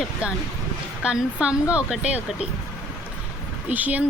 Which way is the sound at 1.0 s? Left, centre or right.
Centre.